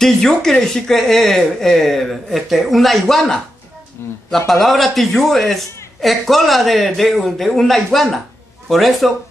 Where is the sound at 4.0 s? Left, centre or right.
Left.